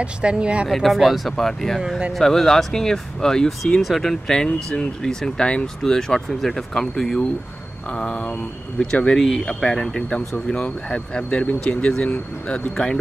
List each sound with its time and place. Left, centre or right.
0.0 s speech: right
0.7 s speech: centre; by 9.1 s left
9.1 s speech: centre